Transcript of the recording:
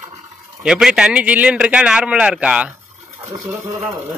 எப்படி தண்ணி ஜில்லுன்னு இருக்கா, நார்மலா இருக்கா? அது சுட சுட தான் வருது.